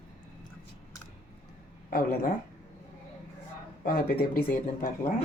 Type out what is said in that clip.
அவ்வளோதான். வாங்க இப்போ இது எப்படி செய்யறதுன்னு பார்க்கலாம்.